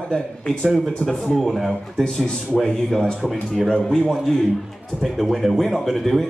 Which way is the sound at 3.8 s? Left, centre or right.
Centre.